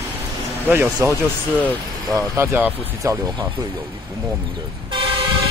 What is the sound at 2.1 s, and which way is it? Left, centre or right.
Speech, right.